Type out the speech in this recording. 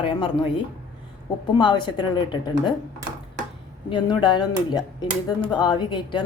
പറയാൻ മറന്നുപോയി. ഉപ്പും ആവശ്യത്തിനുള്ള ഇട്ടിട്ടുണ്ട്. ഇനി ഒന്നും ഇടാനൊന്നുമില്ല. ഇനി ഇതൊന്ന് ആവി കയറ്റാൻ.